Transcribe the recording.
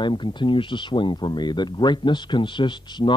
Continues to swing for me that greatness consists not